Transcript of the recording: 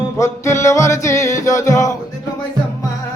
పొత్తిల్లు వరిచి జోజో. మైసమ్మ.